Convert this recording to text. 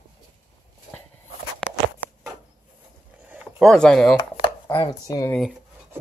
As far as I know, I haven't seen any.